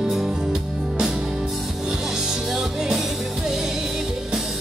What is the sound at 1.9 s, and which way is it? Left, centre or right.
Music, centre.